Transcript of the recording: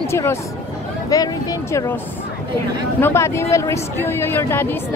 Dangerous. Very dangerous. Nobody will rescue you. Your daddy's